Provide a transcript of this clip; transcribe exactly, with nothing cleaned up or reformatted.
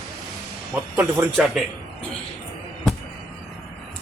మొత్తం డిఫరెంట్ చార్టే.